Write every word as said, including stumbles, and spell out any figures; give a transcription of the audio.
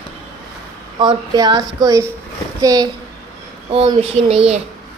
और प्याज को इससे वो मशीन नहीं है।